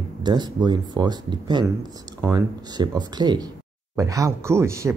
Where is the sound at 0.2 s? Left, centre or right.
Centre.